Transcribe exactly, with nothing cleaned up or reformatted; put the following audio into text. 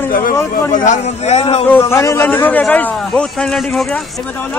बहुत बढ़िया। तो फाइनल लैंडिंग हो गया गाइस, बहुत फाइन लैंडिंग हो गया।